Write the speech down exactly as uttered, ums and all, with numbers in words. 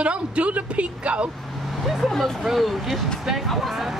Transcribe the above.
Don't do the pico. This look rude, disrespectful.